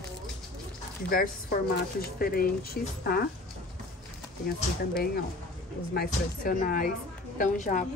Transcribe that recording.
Diversos formatos diferentes, tá? Tem assim também, ó, os mais tradicionais. Então, já.